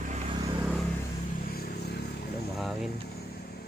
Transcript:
Ano, mahangin.